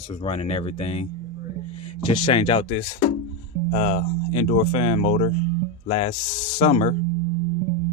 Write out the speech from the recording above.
Running everything. Just change out this indoor fan motor last summer.